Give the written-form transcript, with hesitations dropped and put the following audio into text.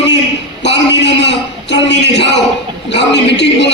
12 મહિનામાં 3 મહિને જાઓ, ગામની મિટિંગ.